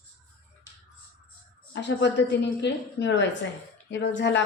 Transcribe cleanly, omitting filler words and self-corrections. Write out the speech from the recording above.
अशा पद्धतीने इकडे मिळवायचं आहे. हे बघ, झाला.